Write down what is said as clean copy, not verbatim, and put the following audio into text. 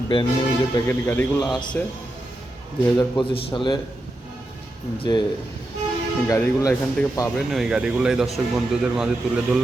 Brand new যে packet গাড়িগুলো আছে 2025 সালে যে গাড়িগুলো এখান থেকে পাবেন, ওই গাড়িগুলাই দর্শক বন্ধুদের মাঝে তুলে ধরলাম।